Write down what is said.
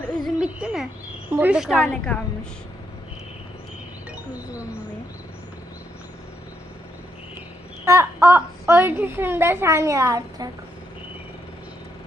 Üzüm bitti mi? 3 Burada kaldı. tane kalmış. Hızlı olmalıyım. O ikisini de sen ye artık.